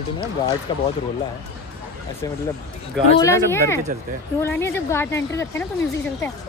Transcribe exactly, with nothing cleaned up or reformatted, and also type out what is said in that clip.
ना गार्ड्स का बहुत रोला है ऐसे, मतलब गार्ड्स ना सब डर के चलते हैं। रोला नहीं है, जब गार्ड एंटर करते हैं ना तो म्यूजिक चलता है।